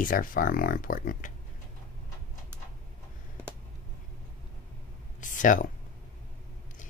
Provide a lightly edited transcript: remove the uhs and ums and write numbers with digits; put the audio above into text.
Are far more important. So,